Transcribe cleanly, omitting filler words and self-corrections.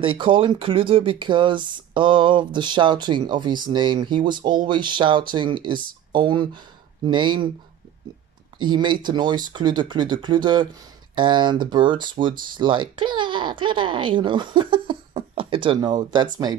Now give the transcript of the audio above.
They call him Kludde because of the shouting of his name. He was always shouting his own name. He made the noise Kludde, Kludde, Kludde, and the birds would like Kludde, Kludde, you know. I don't know. That's my